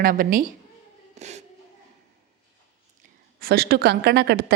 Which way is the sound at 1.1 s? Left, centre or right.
Right.